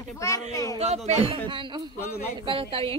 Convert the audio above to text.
Todo pelo, ah, no. El pelo está bien.